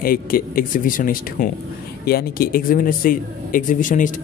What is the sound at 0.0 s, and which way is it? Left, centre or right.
Speech, left.